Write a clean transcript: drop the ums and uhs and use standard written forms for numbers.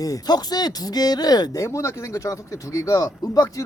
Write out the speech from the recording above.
석쇠 두 개를 네모나게 생겼잖아. 석쇠 두 개가 은박지로.